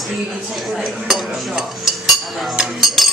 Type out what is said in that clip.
You take like one shot and then.